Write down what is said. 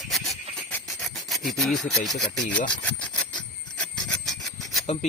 ഈ PVC pipe cut ചെയ്യുക. അപ്പം.